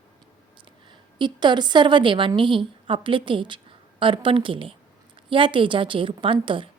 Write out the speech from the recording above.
इतर सर्व देवांनीही आपले तेज अर्पण केले. या तेजाचे रूपांतर.